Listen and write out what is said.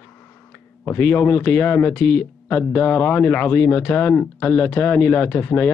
وفي يوم القيامة الداران العظيمتان اللتان لا تفنيان.